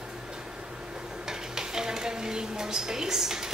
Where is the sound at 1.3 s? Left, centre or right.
Centre.